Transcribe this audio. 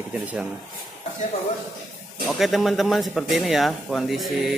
Kita di sana. Oke teman-teman, seperti ini ya kondisi.